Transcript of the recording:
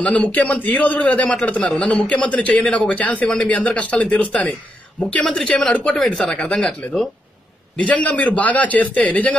నన్ను ముఖ్యమంత్రి, ఈ రోజు కూడా మీరు అదే మాట్లాడుతున్నారు, నన్ను ముఖ్యమంత్రిని చేయండి, నాకు ఒక ఛాన్స్ ఇవ్వండి, మీ అందరి కష్టాలను తీరుస్తాను. ముఖ్యమంత్రి చేయమని అడుక్కోవటం ఏంటి సార్? నాకు అర్థం కావట్లేదు. నిజంగా మీరు బాగా చేస్తే, నిజంగా.